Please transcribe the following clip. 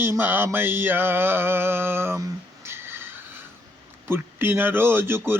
మామయ్య. పుట్టినరోజుకు.